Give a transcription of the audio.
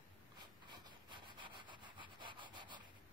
(no speech)